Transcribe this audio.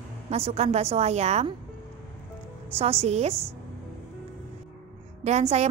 Masukkan bakso ayam, sosis, dan saya